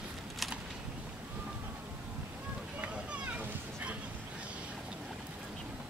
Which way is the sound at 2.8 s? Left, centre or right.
Right.